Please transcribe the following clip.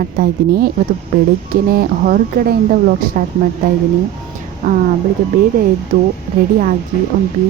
ಮಾಡ್ತಾಯಿದ್ದೀನಿ. ಇವತ್ತು ಬೆಳಗ್ಗೆನೇ ಹೊರಗಡೆಯಿಂದ ವ್ಲಾಗ್ ಸ್ಟಾರ್ಟ್ ಮಾಡ್ತಾಯಿದ್ದೀನಿ. ಬೆಳಿಗ್ಗೆ ಬೇಗ ಎದ್ದು ರೆಡಿಯಾಗಿ ಒಂದು.